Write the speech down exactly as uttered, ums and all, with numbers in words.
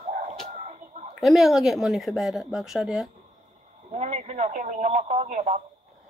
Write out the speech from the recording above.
Where me I gonna get money for buy that back, Shadia? Me make me know Kevin no must get back.